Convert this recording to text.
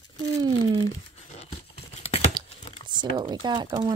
Let's see what we got going